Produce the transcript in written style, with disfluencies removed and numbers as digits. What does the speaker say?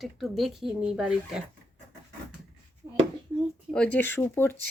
একটু দেখিয়ে নি বাড়িটা। ওই যে শু পরছে।